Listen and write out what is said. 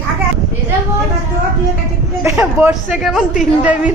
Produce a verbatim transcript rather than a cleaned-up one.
বসছে কেমন তিনটে।